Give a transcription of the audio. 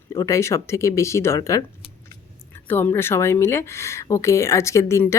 ওটাই সব থেকে বেশি দরকার। তো আমরা সবাই মিলে ওকে আজকের দিনটা।